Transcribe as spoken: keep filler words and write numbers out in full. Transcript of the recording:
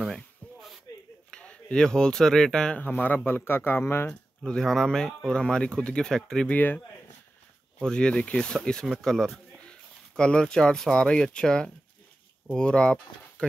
में। ये wholesale rate है, हमारा बल्क का काम है लुधियाना में और हमारी खुद की फैक्ट्री भी है। और ये देखिए इसमें colour colour chart सारा ही अच्छा है। और आप।